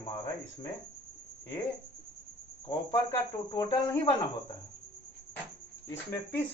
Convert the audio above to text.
हमारा इसमें ये कॉपर का टोटल नहीं बना होता है, इसमें पीस।